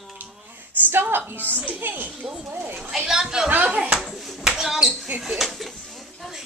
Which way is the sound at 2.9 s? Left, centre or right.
Centre.